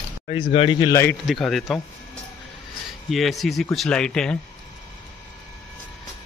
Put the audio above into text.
इस गाड़ी की लाइट दिखा देता हूँ, ये ऐसी सी कुछ लाइटें हैं।